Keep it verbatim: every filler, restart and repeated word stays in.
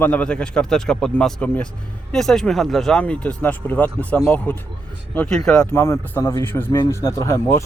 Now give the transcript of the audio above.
Nawet jakaś karteczka pod maską jest. Nie jesteśmy handlarzami, to jest nasz prywatny samochód. No kilka lat mamy, postanowiliśmy zmienić na trochę młodszy.